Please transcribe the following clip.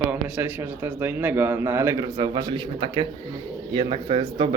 Bo myśleliśmy, że to jest do innego, a na Allegro zauważyliśmy takie i jednak to jest dobre.